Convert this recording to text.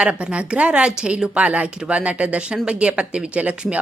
ಪರಪ್ಪನ ಅಗ್ರಹಾರ ಜೈಲು ಪಾಲಾಗಿರುವ ನಟ ದರ್ಶನ್ ಬಗ್ಗೆ ಪತ್ನಿ ವಿಜಯಲಕ್ಷ್ಮಿ.